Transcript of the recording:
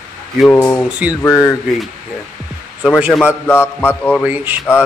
Yung silver gray. Yan. So, meron siya matte black, matte orange,